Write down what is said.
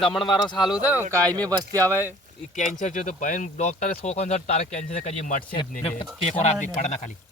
જમણવારો ચાલુ છે ને, કાયમી વસ્તી આવે. ઈ કેન્સર છે તો ભાઈ ડોક્ટરે શોખન છે, તારે કેન્સર કદી મટશે જ નહીં. ટેકો રાખ દે પડના ખાલી.